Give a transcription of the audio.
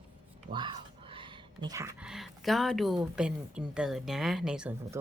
ว้าว นี่ค่ะ ก็ดูเป็นอินเตอร์นะในส่วนของตัว